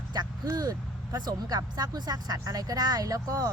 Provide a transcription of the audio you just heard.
จากพืชผสมกับซากพืชซากสัตว์อะไรก็ได้ แล้วก็